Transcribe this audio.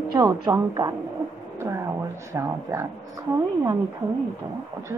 就有妆感了。对啊，我想要这样子。可以啊，你可以的。我就。